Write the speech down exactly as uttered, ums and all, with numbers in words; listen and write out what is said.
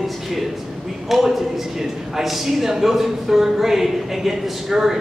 These kids. We owe it to these kids. I see them go through third grade and get discouraged.